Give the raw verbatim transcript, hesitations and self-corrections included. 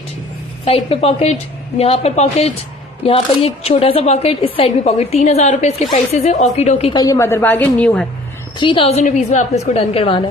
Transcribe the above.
Side पे pocket, यहाँ पर पॉकेट, यहाँ पर ये छोटा सा पॉकेट, इस साइड भी पॉकेट। तीन हजार रुपए इसके प्राइसेस है। ओकी डोकी का ये मदर बैग है, न्यू है। Three thousand rupees में आपने इसको डन करवाना है।